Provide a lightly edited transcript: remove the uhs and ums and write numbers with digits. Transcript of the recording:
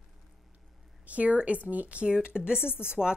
Here is Meet Cute. This is the swatch.